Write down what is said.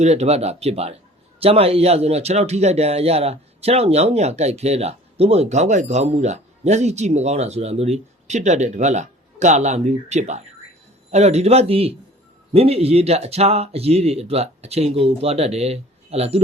တဲ့တပတ်တာဖြစ်ပါတယ်။ကျမရဲ့အရာဆိုရင်တော့ခြေထောက်ထိခိုက်ဒဏ်ရာရတာခြေထောက်ညောင်းညာကြိုက်ခဲတာသို့မဟုတ်ခေါင်းကိုက်ခေါင်းမူးတာမျက်စိကြည့်မကောင်းတာဆိုတာမျိုးတွေဖြစ်တတ်တဲ့တပတ်လာကာလမျိုးဖြစ်ပါတယ်။အဲ့တော့ဒီတပတ်ဒီမိမိအရေးတက်အခြားအရေးတွေအတွက်အချိန်ကုန်သွားတတ်တယ်။ဟလာသူ။